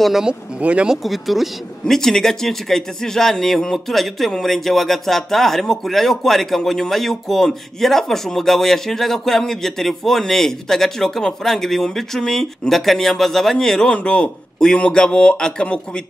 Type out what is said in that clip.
Mbonye amukubita urushyi. N'ikiniga cyinshi, Kayitesi Jeanne, umuturage utuye mu murenge wa Gatsata, harimo kurira yo kwarika ngo nyuma y'uko yari afashe umugabo yashinjaga ko yamwibye telefone ifite agaciro k'amafaranga 10,000, ngo akaniyambaza abanyerondo, uyu mugabo akamukubita.